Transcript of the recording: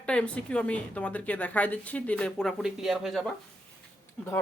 একটা এমসিকিউ আমি তোমাদেরকে দেখাই দিচ্ছি, দিলে পুরোপুরি ক্লিয়ার হয়ে যাবা। ধরো।